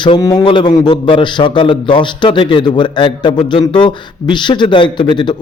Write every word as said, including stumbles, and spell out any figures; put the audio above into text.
সোম, মঙ্গল এবং বুধবার সকাল দশটা থেকে দুপুর একটা পর্যন্ত বিশেষ দায়িত্ব ব্যতীত।